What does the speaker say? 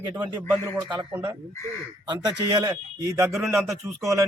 ఎటువంటి ఇబ్బందులు కూడా కలగకుండా అంతా చేయాలి, ఈ దగ్గరుండి అంతా చూసుకోవాలని.